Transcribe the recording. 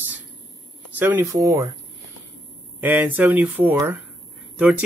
74 and 74, 13.